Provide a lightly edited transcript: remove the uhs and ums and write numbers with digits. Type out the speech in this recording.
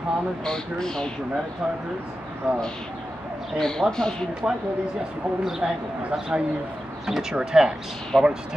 Common Harakiri, called dramatic Harakiris. And a lot of times when you fight one of these, yes, you hold them at an angle, because that's how you get your attacks. If I want to